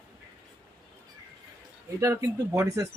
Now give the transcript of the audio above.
এটার কিন্তু body size.